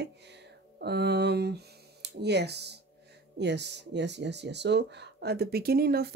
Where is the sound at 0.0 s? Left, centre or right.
Right.